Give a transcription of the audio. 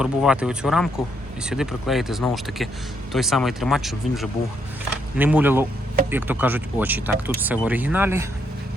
Фарбувати оцю рамку і сюди приклеїти знову ж таки той самий тримач, щоб він вже був, не муляло, як то кажуть, очі. Так, тут все в оригіналі.